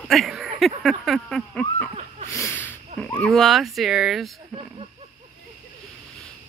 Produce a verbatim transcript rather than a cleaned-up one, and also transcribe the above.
You lost yours.